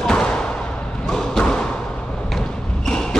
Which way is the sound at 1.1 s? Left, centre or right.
Centre.